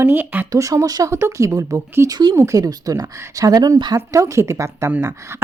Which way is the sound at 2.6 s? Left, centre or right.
Right.